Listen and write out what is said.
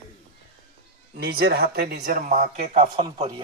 নিজের হাতে নিজের মাকে কাফন পরিয়ে।